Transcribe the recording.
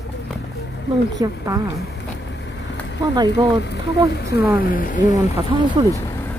너무 귀엽다. 아, 나 이거 타고 싶지만 이건 다 상술이지.